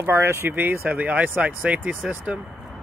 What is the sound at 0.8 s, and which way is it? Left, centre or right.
Speech, right.